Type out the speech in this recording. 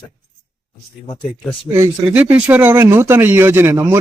ಮತ್ತೆ ಪ್ರೆಸ್ ಈ ಪ್ರದೀಪ್ ಈಶ್ವರ್ ಅವರ ನೂತನ ಈ ಯೋಜನೆ ನಮ್ಮ.